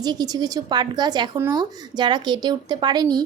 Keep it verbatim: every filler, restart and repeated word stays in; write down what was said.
যে কিছু কিছু পাট গাছ এখনও যারা কেটে উঠতে পারেনি।